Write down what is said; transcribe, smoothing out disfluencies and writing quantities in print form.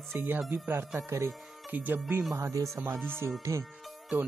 से यह भी प्रार्थना करें कि जब भी महादेव समाधि से उठें तो।